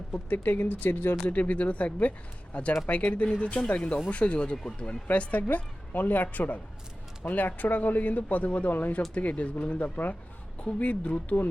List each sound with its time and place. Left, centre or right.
0.3 s speech: left
1.3 s speech: left
3.8 s speech: left
5.4 s speech: left